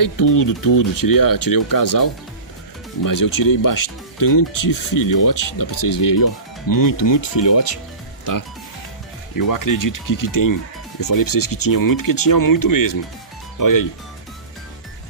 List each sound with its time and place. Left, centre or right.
0.0 s speech: left
7.3 s speech: left
9.3 s speech: left